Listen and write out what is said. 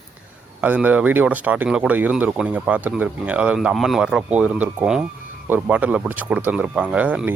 அது இந்த வீடியோட ஸ்டார்டிங்கில் கூட இருந்திருக்கும், நீங்கள் பார்த்துருந்துருப்பீங்க. அதாவது இந்த அம்மன் வர்றப்போ இருந்திருக்கும், ஒரு பாட்டிலில் பிடிச்சி கொடுத்துருந்துருப்பாங்க.